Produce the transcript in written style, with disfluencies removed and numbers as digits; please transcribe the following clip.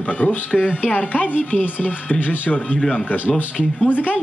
Покровская и Аркадий Песелев. Режиссер Юлиан Козловский. Музыкальный.